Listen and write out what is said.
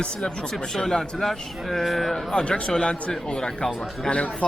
Dolayısıyla bu tip söylentiler ancak söylenti olarak kalmaktadır. Yani.